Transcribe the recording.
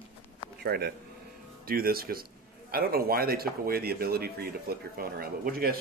Trying to do this because I don't know why they took away the ability for you to flip your phone around, but what'd you guys